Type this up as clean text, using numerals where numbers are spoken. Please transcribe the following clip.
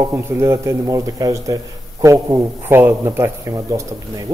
контролирате, не може да кажете колко хора на практика имат достъп до него.